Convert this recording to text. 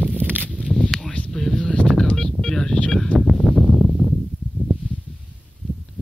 Ось появилась така ось пряжечка.